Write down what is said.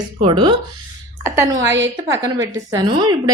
చేసుకోడు. తను అవి అయితే పక్కన పెట్టిస్తాను. ఇప్పుడు.